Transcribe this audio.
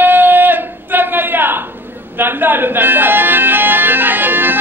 దండాలు దండాలు.